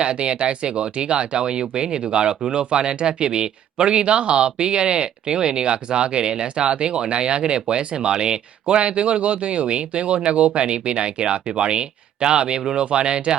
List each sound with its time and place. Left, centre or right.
0.0 s speech: right